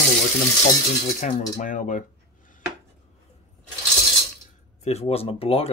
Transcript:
Working and bumped into the camera with my elbow. If this wasn't a blog,